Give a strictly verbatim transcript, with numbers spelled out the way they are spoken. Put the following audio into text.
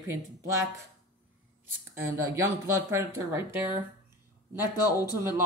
Painted black. And a Youngblood Predator right there. NECA Ultimate.